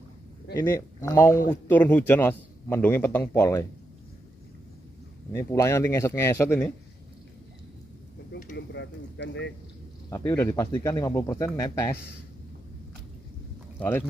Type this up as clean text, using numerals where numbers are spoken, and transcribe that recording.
Ini mau turun hujan, Mas, mendungnya peteng pol ya. Ini pulangnya nanti ngesot-ngesot ini. Itu belum berarti hujan deh. Tapi udah dipastikan 50% netes. Soalnya.